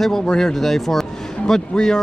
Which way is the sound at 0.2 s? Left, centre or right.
Left.